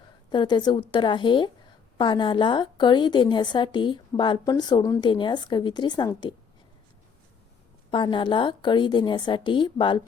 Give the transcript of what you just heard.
तर त्याचं उत्तर आहे, पानाला कळी देण्यासाठी बालपण सोडून देण्यास कवयित्री सांगते. पानाला कळी देण्यासाठी बालपण.